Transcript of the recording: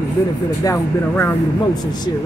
Benefit of doubt who been around you the most and shit.